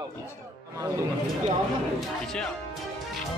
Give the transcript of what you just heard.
पीछे आओ।